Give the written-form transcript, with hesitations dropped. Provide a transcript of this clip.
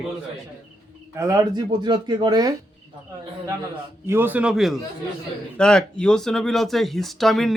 Allergy প্রতিরোধ কে করে? Eosinophil. দেখ, ইওসিনোফিল হচ্ছে হিস্টামিন।